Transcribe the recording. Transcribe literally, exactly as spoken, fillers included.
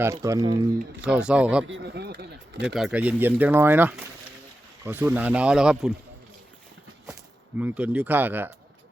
ากาศตอน เช้าๆครับ บรรยากาศก็เย็นๆจังน้อยเนาะ ขอสู้หนาหนาวแล้วครับพุ่น เมืองต้นยูคากะ